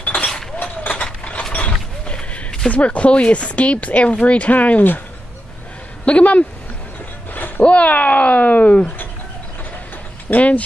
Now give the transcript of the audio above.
This is where Chloe escapes every time. Look at Mom. Whoa! And